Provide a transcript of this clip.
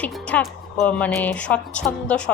ঠিকঠাক মানে স্বচ্ছন্দ।